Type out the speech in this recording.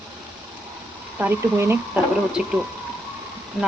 তার একটু হয়ে নেক, তারপরে হচ্ছে একটু।